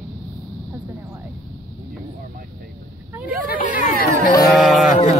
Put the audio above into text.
Husband and wife. You are my favorite. I know.